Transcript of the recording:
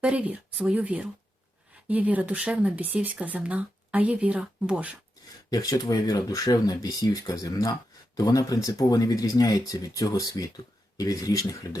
Перевір свою віру. Є віра душевна, бісівська, земна, а є віра Божа. Якщо твоя віра душевна, бісівська, земна, то вона принципово не відрізняється від цього світу і від грішних людей.